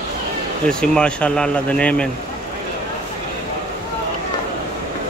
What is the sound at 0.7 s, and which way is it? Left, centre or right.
Speech, centre.